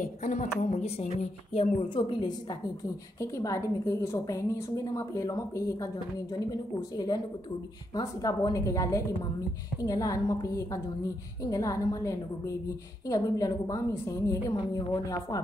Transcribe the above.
Hani matsɔɔ mo yi sɛɛ ni, yɛ mo tso pi le sista kinkin. Keke ba de mi ke esɔ pɛ ni, sugbe ni mapee lɔ mapee ye ka Johnny, Johnny be nɔ ko se lɛ nɔ ko to bi. Ma sika bɔ nɛ kɛ ya lɛ emami. Ingɛ la ni mapee ye ka Johnny. Ingɛ la ni malɛ nɔ ko gbe bi. Ingɛ gbe bi lɛ nɔ ko ba mi sɛɛ ni, kɛ mami hɔ ni afɔ.